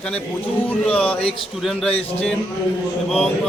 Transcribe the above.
এখানে প্রচুর এক্স স্টুডেন্টরা এসছেন এবং।